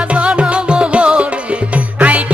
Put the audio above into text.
জনম ভরে।